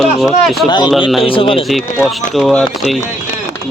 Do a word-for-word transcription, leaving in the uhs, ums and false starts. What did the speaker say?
বলবো, কিছু বলার নাই। উনি যে কষ্ট আর সেই।